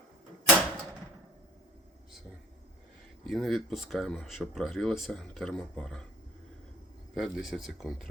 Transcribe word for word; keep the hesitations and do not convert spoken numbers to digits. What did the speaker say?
Все. І не відпускаємо, щоб прогрілася термопара. п'ять-десять секунд.